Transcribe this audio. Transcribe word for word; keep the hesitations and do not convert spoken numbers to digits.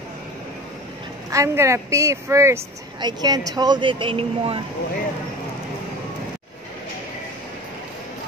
I'm gonna pee first. I can't hold it anymore. Go ahead.